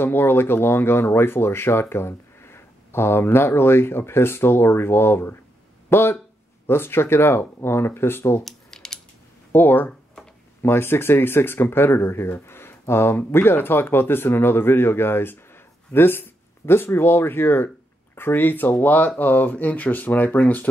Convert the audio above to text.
More like a long gun, rifle, or shotgun. Not really a pistol or revolver. But let's check it out on a pistol or my 686 competitor here. We got to talk about this in another video, guys. This revolver here creates a lot of interest when I bring this to